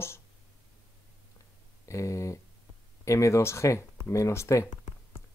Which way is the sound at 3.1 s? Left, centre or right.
Left.